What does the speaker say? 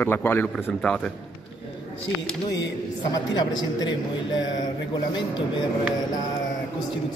Per la quale lo presentate? Sì, noi stamattina presenteremo il regolamento per la costituzione.